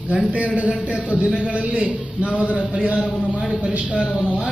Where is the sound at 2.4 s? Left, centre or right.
Left.